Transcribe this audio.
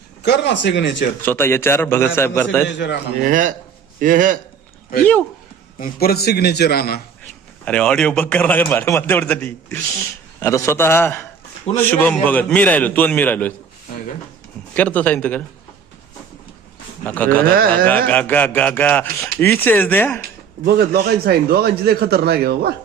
कर ना सिग्नेचर. स्वतः HR Bhagat साहेब करतायत. हे हे. मग परत सिग्नेचर आणा. अरे, ऑडियो बघ कर लागेल माझ्या तेवढ्यासाठी. आता स्वतः शुभम भगत, मी राहिलो, तू आणि मी राहिलोय. नाही का? करतो साईन तर कर. गा गा गा गा गा गा गा विषयच द्या. बघत लोकांनी साईन दोघांची लय खतरनाक आहे बाबा.